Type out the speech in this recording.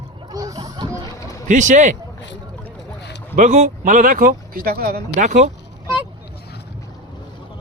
Fish आहे. बघू, मला दाखव. फिश दाखव दादा. दाखव.